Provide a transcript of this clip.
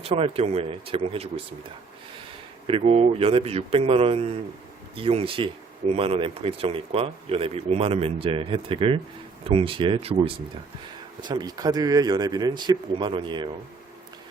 신청할 경우에 제공해주고 있습니다. 그리고 연회비 600만원 이용 시 5만원 M포인트 적립과 연회비 5만원 면제 혜택을 동시에 주고 있습니다. 참 이 카드의 연회비는 15만원이에요.